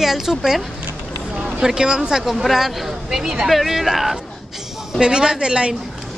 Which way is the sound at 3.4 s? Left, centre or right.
Centre.